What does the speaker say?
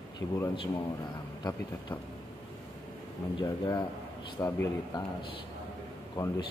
Hiburan semua orang, tapi tetap menjaga stabilitas kondisi.